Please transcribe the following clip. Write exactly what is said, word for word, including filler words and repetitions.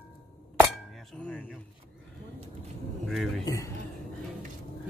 यहाँ छ नि ग्रेभी।